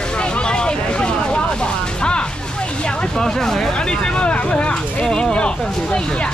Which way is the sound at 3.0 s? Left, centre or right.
Centre.